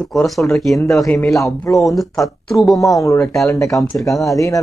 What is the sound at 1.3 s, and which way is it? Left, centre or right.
Speech, left.